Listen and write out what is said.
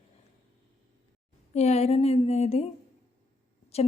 ఈ ఐరన్ అనేది చిన్న.